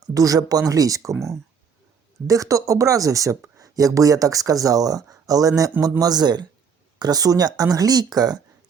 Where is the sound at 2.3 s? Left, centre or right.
Right.